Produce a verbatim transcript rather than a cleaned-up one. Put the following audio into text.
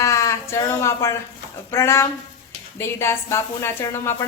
ચરણોમાં પણ પ્રણામ, દેવીદાસ બાપુના ચરણોમાં પણ.